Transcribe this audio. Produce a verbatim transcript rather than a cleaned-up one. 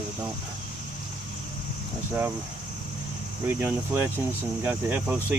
Don't. So I've redone the fletchings and got the F O C.